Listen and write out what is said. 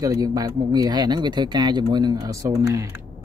ក៏យើងបើកមុខងារហើយអាហ្នឹងវាធ្វើការជាមួយនឹង Sonar។